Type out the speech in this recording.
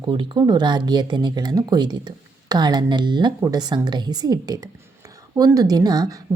ಕೂಡಿಕೊಂಡು ರಾಗಿಯ ತೆನೆಗಳನ್ನು ಕೊಯ್ದಿತು. ಕಾಳನ್ನೆಲ್ಲ ಕೂಡ ಸಂಗ್ರಹಿಸಿ ಇಟ್ಟಿತು. ಒಂದು ದಿನ.